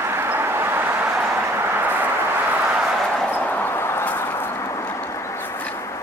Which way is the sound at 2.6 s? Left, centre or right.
Centre.